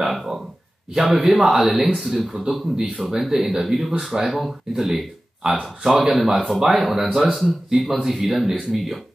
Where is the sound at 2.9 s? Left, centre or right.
Centre.